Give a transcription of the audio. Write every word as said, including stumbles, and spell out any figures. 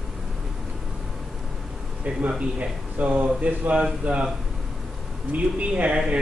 Sigma p hat. So this was the mu p hat.